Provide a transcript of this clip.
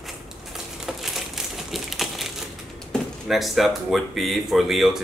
Next step would be for Leo to